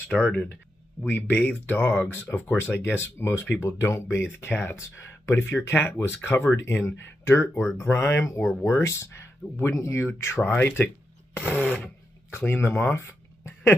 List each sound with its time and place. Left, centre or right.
0.1 s speech: centre
3.6 s speech: left
4.7 s speech: left; by 11.8 s centre
12.3 s speech: left